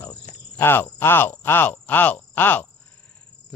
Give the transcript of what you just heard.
આવ આવ આવ આવ આવ.